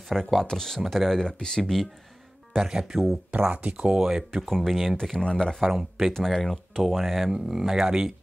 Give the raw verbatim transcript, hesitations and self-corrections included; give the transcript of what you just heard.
F R quattro, stesso materiale della P C B, perché è più pratico e più conveniente che non andare a fare un plate magari in ottone, magari.